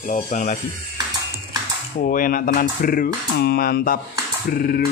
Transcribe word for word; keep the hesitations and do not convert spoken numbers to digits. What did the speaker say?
Lobang lagi. Oh, enak tenan bro, mantap bro.